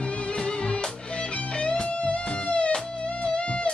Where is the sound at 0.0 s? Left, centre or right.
Left.